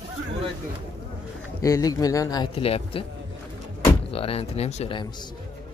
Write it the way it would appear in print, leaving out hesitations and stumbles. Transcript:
50 million aytilyapti. Variantini ham so'raymiz.